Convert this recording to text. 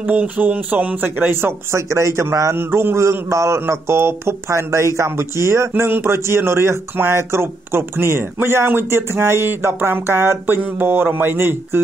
បួងសួងសុំសេចក្តីសុខសេចក្តីចម្រើនរុងរឿងដល់នគរភពផែនដីកម្ពុជា និងប្រជានរាស្ត្រខ្មែរគ្រប់គ្នា។ ម្យ៉ាងវិញទៀត ថ្ងៃ15កើតពេញបូរមីនេះ គឺ